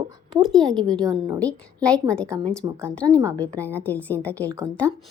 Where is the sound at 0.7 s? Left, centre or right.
Centre.